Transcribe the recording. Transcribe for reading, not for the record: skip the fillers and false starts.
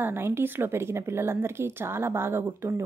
90స్లో పెరిగిన పిల్లలందరికీ చాలా బాగా గుర్తుండి.